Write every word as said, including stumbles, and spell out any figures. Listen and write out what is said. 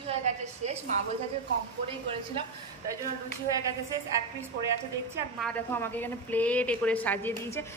হয়ে গেছে শেষ। মা বলছে যে কম করেই করেছিলাম, তাই জন্য লুচি হয়ে গেছে শেষ, এক পিস পড়ে আছে দেখছি। আর মা দেখো আমাকে এখানে প্লেট এ করে সাজিয়ে দিয়েছে।